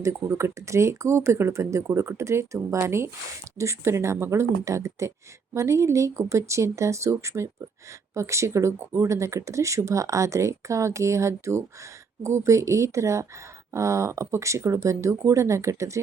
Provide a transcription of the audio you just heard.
ಗೂಡು ಕಟ್ಟಿದ್ರೆ, ಗೂಬೆಗಳು ಬಂದು ಗೂಡು ಕಟ್ಟಿದ್ರೆ ತುಂಬಾ ದುಷ್ಪರಿಣಾಮಗಳು ಉಂಟಾಗುತ್ತೆ. ಮನೆಯಲ್ಲಿ ಗುಬ್ಬಚ್ಚಿಯಂಥ ಸೂಕ್ಷ್ಮ ಪಕ್ಷಿಗಳು ಗೂಡನ್ನು ಕಟ್ಟಿದ್ರೆ ಶುಭ. ಆದರೆ ಕಾಗೆ, ಹದ್ದು, ಗೂಬೆ ಈ ಥರ ಪಕ್ಷಿಗಳು ಬಂದು ಗೂಡನ್ನು ಕಟ್ಟಿದ್ರೆ.